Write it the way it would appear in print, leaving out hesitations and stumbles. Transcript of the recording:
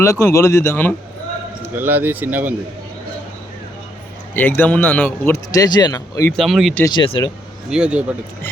గొల్ల తీద్దాం. గొల్ల అది చిన్నగా ఉంది. ఎగ్జామ్ ఉందా అన్న? ఒకటి టేస్ట్ చేయన్న. ఈ తమ్ముడికి టేస్ట్ చేస్తాడు. నీవే చేయబట్టు.